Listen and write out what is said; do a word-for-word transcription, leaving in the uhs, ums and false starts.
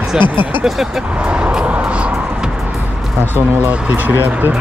Aslon nimalarni tekshiryapti.